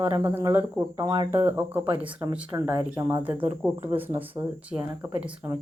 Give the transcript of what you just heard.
പറയുമ്പോൾ നിങ്ങളൊരു കൂട്ടമായിട്ട് ഒക്കെ പരിശ്രമിച്ചിട്ടുണ്ടായിരിക്കാം. അതായത് ഒരു കൂട്ടു ബിസിനസ് ചെയ്യാനൊക്കെ പരിശ്രമിച്ചു.